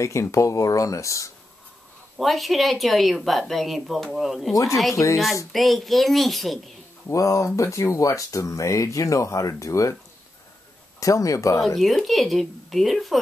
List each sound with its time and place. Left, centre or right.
0.0 s speech: left
2.1 s a woman's voice: centre
4.9 s speech: left
5.5 s a woman's voice: centre
7.1 s speech: left
11.0 s speech: left
11.8 s a woman's voice: centre